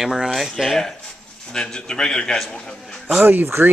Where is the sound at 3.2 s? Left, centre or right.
Right.